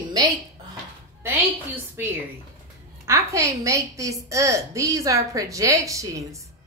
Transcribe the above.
Thank you, Spirit. I can't make this up. These are projections.